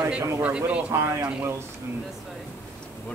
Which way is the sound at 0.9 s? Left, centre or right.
Right.